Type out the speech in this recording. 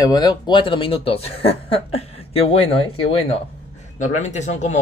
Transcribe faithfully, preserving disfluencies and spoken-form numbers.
Demoró cuatro minutos. Qué bueno, eh, qué bueno. Normalmente son como